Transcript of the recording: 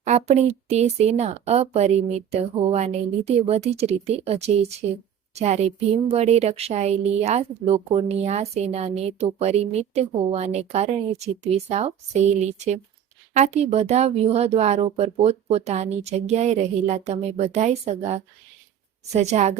આપણી તે સેના અપરિમિત હોવાને લીધે બધી જ રીતે અજેય છે. જ્યારે ભીમ વડે રક્ષાયેલી આ લોકોની આ સેનાને તો પરિમિત હોવાને કારણે જીતવી સાવ સહેલી છે. આથી બધા વ્યૂહદ્વારો પર પોતપોતાની જગ્યાએ રહેલા તમે બધાય સજાગ.